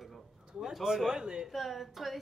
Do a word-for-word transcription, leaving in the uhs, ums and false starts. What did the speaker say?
What toilet? The toilet.